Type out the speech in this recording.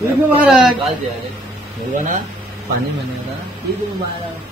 ईद मुबारक। बोललो ना पाणी म्हणे. ईद मुबारक.